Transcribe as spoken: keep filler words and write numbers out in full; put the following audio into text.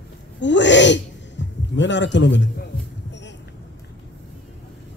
ውይ ምን አረክ ነው የምልህ?